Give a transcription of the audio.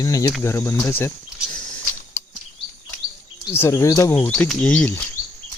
नाही आहेत, घरं बंदच आहेत. सर्वेदा बहुतेक येईल.